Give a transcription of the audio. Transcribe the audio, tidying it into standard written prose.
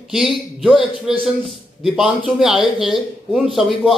कि जो एक्सप्रेशंस दीपांशु में आए थे उन सभी को